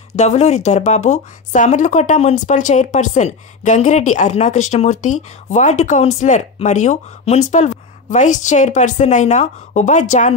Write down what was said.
Davuluri Dorababu, Samarlakota municipal chairperson Gangireddy Arunakrishnamurthy, ward councillor మరియు municipal vice chairperson అయిన ఉబా John.